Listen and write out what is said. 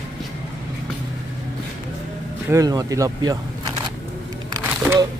Well, mga tilapia.